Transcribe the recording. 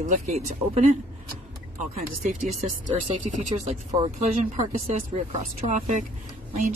Liftgate to open it. All kinds of safety assist or safety features like forward collision, park assist, rear cross traffic, lane